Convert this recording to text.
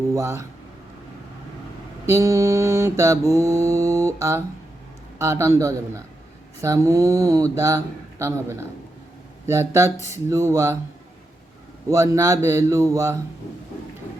ওয়া ইং তাবু আ, আ টান দেওয়া যাবে না। সামুদা টান হবে না। লাতাতলুয়া ওয়া নাবেলুয়া।